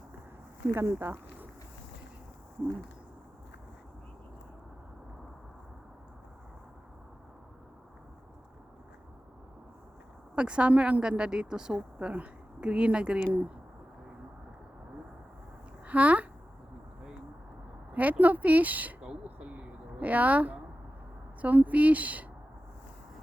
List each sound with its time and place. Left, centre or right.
0.7 s speech: right
10.3 s speech: centre
15.9 s speech: centre
17.9 s speech: centre